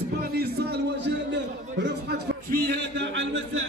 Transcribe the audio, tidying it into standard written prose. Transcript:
اسباني صال وجال رفقة في هذا المساء.